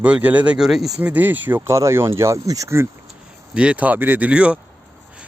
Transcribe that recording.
Bölgelere göre ismi değişiyor. Kara yonca, üçgül diye tabir ediliyor.